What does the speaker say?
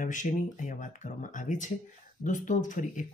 વિશેની અહીંયા વાત કરવામાં આવી છે. દોસ્તો, ફરી એક.